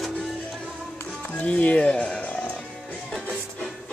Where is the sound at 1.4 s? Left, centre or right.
Left.